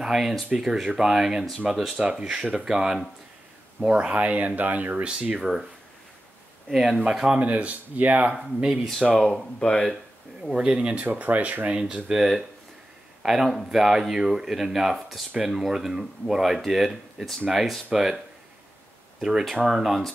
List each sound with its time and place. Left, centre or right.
0.0 s speech: centre; by 5.4 s right
5.4 s speech: centre
7.0 s speech: centre
7.3 s speech: right
9.0 s speech: centre
10.5 s speech: centre
11.1 s speech: right
11.7 s speech: right
12.1 s speech: centre
19.6 s speech: centre